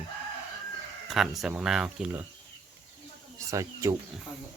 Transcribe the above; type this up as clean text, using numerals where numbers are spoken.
คั่นใส่มะนาวกินเลย ซอยจุ